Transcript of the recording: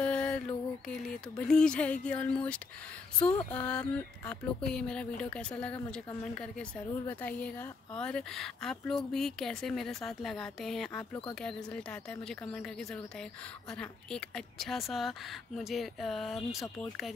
लोगों के लिए तो बनी ही जाएगी ऑलमोस्ट। सो आप लोग को ये मेरा वीडियो कैसा लगा मुझे कमेंट करके ज़रूर बताइएगा, और आप लोग भी कैसे मेरे साथ लगाते हैं, आप लोग का क्या रिज़ल्ट आता है मुझे कमेंट करके ज़रूर बताइएगा। और हाँ, एक अच्छा सा मुझे सपोर्ट करिए।